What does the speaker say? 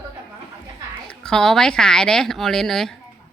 เขาเอาไว้ขายเด้ออเรนจ์เอ้ย